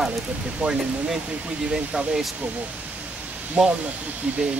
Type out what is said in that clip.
Perché poi nel momento in cui diventa vescovo molla tutti i beni.